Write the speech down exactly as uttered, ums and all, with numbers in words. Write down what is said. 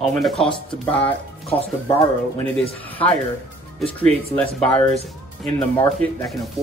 Um, when the cost to buy, cost to borrow, when it is higher, this creates less buyers in the market that can afford.